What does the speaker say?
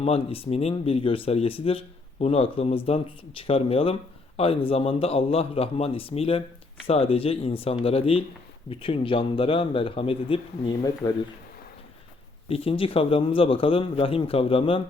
Rahman isminin bir göstergesidir. Bunu aklımızdan çıkarmayalım. Aynı zamanda Allah Rahman ismiyle sadece insanlara değil bütün canlılara merhamet edip nimet verir. İkinci kavramımıza bakalım. Rahim kavramı.